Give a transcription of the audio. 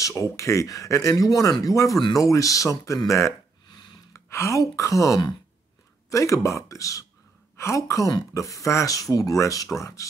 Okay. And you ever notice something that, how come, think about this, how come the fast food restaurants,